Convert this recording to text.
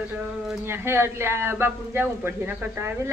ત્યાં હે એટલે આ બાપુને જવું પડશે, નકર તો આવેલા.